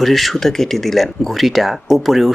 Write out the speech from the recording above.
ঘড়ির সুতা কেটে দিলেন। ঘড়িটা উপরে।